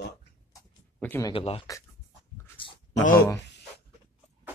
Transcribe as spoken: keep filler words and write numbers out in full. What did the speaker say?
We can make a lock. Oh. No.